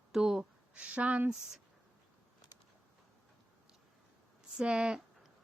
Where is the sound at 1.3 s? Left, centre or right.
Centre.